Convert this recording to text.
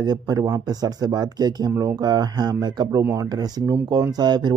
फिर वहाँ पे सर से बात किया कि हम लोगों का मेकअप रूम और ड्रेसिंग रूम कौन सा है। फिर।